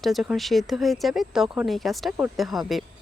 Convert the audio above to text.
যখন সেদ্ধ হয়ে যাবে তখন এই কাজটা করতে হবে।